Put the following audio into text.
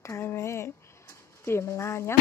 ဒါပေမဲ့သိရမလားည။